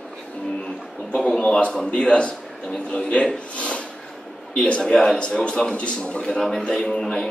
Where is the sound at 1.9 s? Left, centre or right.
Left.